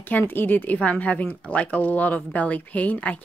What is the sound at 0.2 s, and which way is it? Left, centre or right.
Speech, left.